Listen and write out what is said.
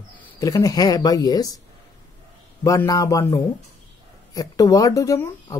তাহলে এখানে হ্যাঁ বা ইয়েস বা না বা নো একটা ওয়ার্ডও যেমন।